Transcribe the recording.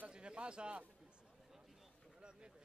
Si se pasa.